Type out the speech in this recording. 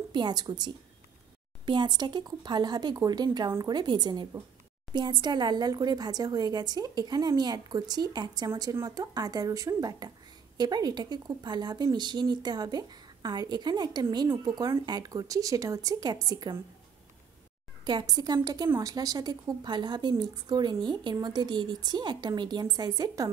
পেঁয়াজ কুচি। পেঁয়াজটাকে খুব ভালোভাবে গোল্ডেন ব্রাউন করে ভেজে নেব। পেঁয়াজটা লাল লাল করে ভাজা হয়ে গেছে। এখানে আমি অ্যাড করছি 1 চামচের মতো আদা রসুন বাটা। এবার এটাকে খুব ভালোভাবে মিশিয়ে নিতে হবে। আর এখানে একটা মেন উপকরণ অ্যাড করছি, সেটা হচ্ছে ক্যাপসিকাম। ক্যাপসিকামটাকে মশলার সাথে খুব ভালোভাবে মিক্স করে নিয়ে এর মধ্যে দিয়ে দিচ্ছি একটা মিডিয়াম সাইজের টমেটো।